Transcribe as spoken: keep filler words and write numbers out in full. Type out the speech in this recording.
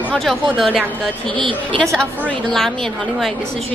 然后就有获得两个提议，一个是 Afuri 的拉面，然后另外一个是去。